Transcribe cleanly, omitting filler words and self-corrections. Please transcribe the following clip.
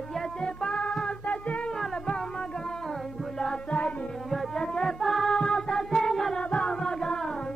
Yese pal ta sengal bamagan gula sari yo jese pal ta sengal bamagan.